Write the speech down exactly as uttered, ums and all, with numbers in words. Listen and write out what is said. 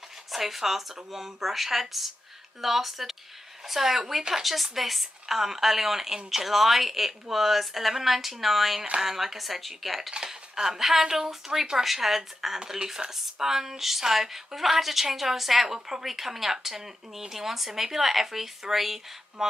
So far, sort of one brush head's lasted. So we purchased this um, early on in July. It was eleven ninety-nine, and like I said, you get um, the handle, three brush heads and the loofah sponge. So we've not had to change ours yet. We're probably coming up to needing one, so maybe like every three months.